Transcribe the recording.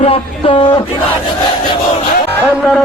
রক্ত।